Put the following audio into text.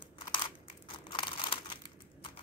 (no speech)